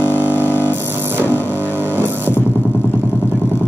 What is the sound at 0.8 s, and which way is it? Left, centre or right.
Music, right.